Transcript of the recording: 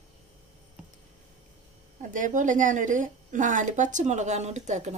അതേപോലെ ഞാനൊരു 4 പച്ചമുളകാണ് എടുത്തേക്കണത്.